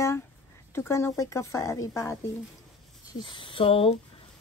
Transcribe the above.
You're gonna wake up for everybody. She's so